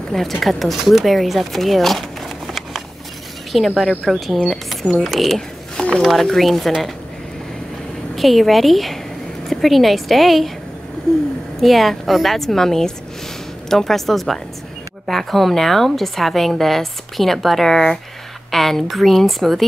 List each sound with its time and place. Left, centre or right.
0.1 s a woman's voice: centre
3.5 s a woman's voice: centre
5.8 s a sound: left
6.0 s a woman's voice: centre
8.2 s a woman's voice: centre
11.6 s a woman's voice: centre